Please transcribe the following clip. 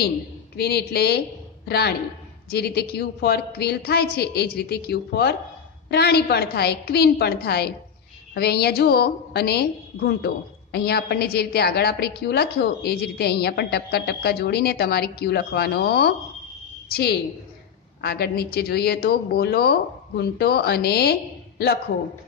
Queen એટલે રાણી. જે રીતે ક્યુ ફોર ક્વિલ થાય છે, એ જ રીતે ક્યુ ફોર રાણી પણ થાય, ક્વીન પણ થાય. હવે અહીંયા જુઓ અને ઘૂંટો. અહીંયા આપણને જે રીતે આગળ આપણે ક્યુ લખ્યો, એ જ રીતે અહીંયા પણ ટપકા ટપકા જોડીને તમારે ક્યુ લખવાનો છે. આગળ નીચે જોઈએ તો બોલો, ઘૂંટો અને લખો.